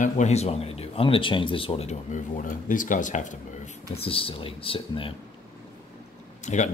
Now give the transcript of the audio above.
Well, here's what I'm going to do. I'm going to change this order to a move order. These guys have to move. This is silly sitting there. They got